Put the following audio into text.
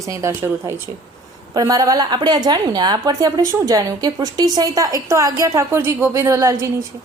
સંહિતા શરૂ થાય છે. પણ મારા વાલા, આપણે આ જાણ્યું ને, આ પરથી આપણે શું જાણ્યું કે પુષ્ટિ સંહિતા એક તો આજ્ઞા ઠાકોરજી ગોપેન્દ્રલાલજીની છે.